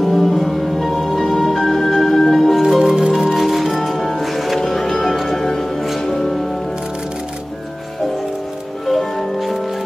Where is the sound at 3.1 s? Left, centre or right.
Centre.